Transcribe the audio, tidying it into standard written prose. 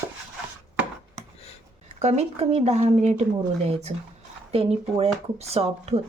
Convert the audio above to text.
कमीत कमी 10 मिनिट मुरू द्यायचं, त्यांनी पोळ्या खूप सॉफ्ट होतात.